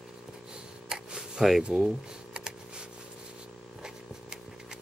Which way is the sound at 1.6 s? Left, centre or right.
Right.